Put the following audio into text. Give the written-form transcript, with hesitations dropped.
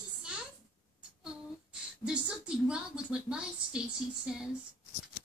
Says? Oh, there's something wrong with what my Stacy says.